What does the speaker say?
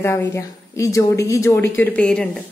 ഏതാ വരിക? ഈ ജോഡിക്കൊരു പേരുണ്ട്.